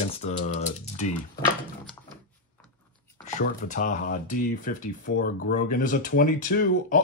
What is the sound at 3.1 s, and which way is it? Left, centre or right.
Speech, left.